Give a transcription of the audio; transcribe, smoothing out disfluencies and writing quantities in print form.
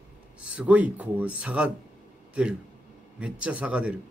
すごいこう差が出る。めっちゃ差が出る。